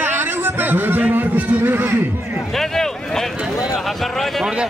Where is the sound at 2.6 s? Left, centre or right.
Centre.